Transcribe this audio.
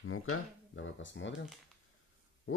Ну-ка, давай посмотрим.